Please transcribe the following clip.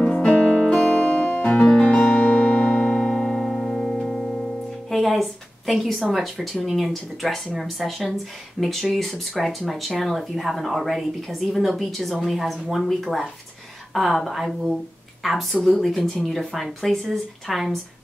Hey guys, thank you so much for tuning in to the Dressing Room Sessions. Make sure you subscribe to my channel if you haven't already, because even though Beaches only has 1 week left, I will absolutely continue to find places, times,